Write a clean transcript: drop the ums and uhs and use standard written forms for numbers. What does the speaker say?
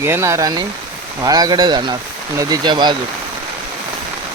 घेणार आणि व्हाळाकडे जाणार नदीच्या बाजू.